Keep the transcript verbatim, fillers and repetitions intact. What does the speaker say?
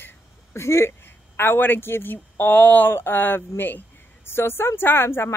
I wanna give you all of me. So sometimes I might.